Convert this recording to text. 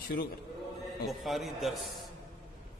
शुरू कर। बुखारी दर्स।